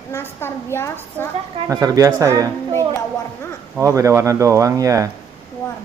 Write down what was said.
Nastar biasa. Nastar biasa ya? Beda warna. Oh, beda warna doang ya. Warna.